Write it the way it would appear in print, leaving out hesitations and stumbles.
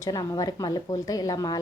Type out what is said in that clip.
అమ్మవారికి మల్లెపూలతో ఇలా మాల.